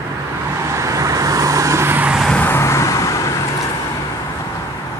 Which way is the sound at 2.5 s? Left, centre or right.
Left.